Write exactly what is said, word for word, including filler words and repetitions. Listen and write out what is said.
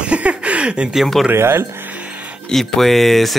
En tiempo real. Y pues.